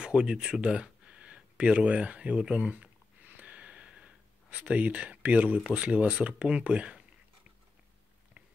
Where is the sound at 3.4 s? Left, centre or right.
Centre.